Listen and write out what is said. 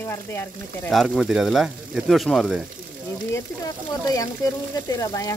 வருது யாருக்குமே தெரியாது. யாருக்குமே தெரியாதுல்ல? எத்தனை வருஷமாக வருது இது? எத்தனை வருஷம் வருது? எங்கள் பேருங்களுக்கே தெரியாதான்.